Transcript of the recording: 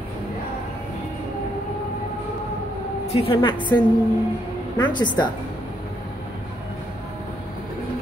TK Maxx in Manchester.